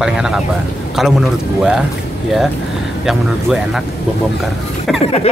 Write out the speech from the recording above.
Paling enak apa? Kalau menurut gua ya, yang menurut gua enak bom bom kar.